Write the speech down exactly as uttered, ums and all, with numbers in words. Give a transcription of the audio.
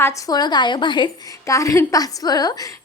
पाच फळं गायब आहेत, कारण पाच फळं.